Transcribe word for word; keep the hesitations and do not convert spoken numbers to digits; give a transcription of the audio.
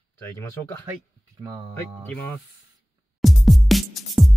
じゃあ行きましょうか。はい、行ってきまーす。はい、行きます。